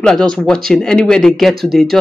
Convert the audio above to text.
People are just watching. Anywhere they get to, they just